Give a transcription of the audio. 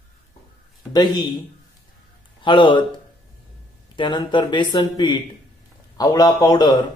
दही, हळद, त्यानंतर बेसन पीठ, आवळा पावडर.